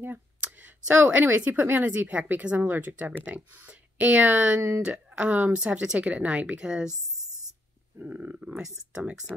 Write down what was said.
Yeah. So anyways, he put me on a Z-Pak because I'm allergic to everything. And so I have to take it at night because my stomach's not